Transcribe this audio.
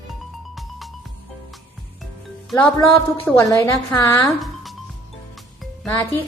รอบๆทุกส่วนเลยนะคะ มาที่